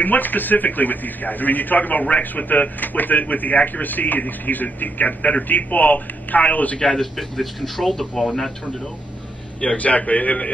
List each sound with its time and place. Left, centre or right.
0.0 s a man's voice: left
7.0 s speech: centre
9.8 s a man's voice: left